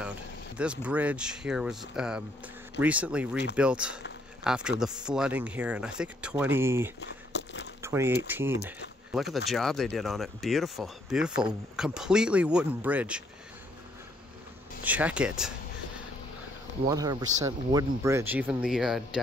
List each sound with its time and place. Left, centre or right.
0.6 s speech: centre
7.0 s a sound: left
7.8 s speech: centre
14.8 s speech: centre
16.8 s speech: centre